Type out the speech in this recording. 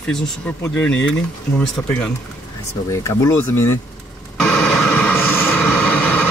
Fez um super poder nele. Vamos ver se tá pegando. Esse bagulho é cabuloso também, né?